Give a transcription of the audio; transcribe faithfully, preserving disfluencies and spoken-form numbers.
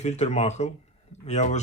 Фільтр Махл. Я вважаю.